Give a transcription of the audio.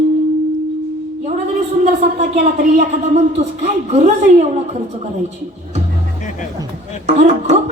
एवढा जरी सुंदर सप्ताह केला तरी एखादा म्हणतोच, काय गरज आहे एवढा खर्च करायची? अरे गप.